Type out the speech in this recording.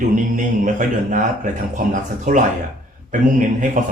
ดูนิ่งๆ ไม่ค่อยเดินหน้าอะไรทางความรักสักเท่าไหร่อ่ะไปมุ่งเน้นให้ความ